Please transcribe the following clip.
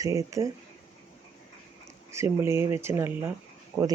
சேர்த்து சிம்மிலேயே வச்சு நல்லா.